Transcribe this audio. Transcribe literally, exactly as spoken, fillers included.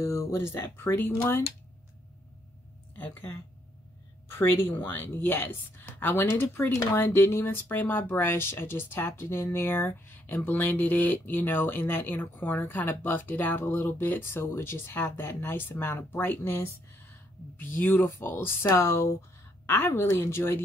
What is that? Pretty One? Okay. Pretty One. Yes. I went into Pretty One, didn't even spray my brush. I just tapped it in there and blended it, you know, in that inner corner, kind of buffed it out a little bit so it would just have that nice amount of brightness. Beautiful. So I really enjoyed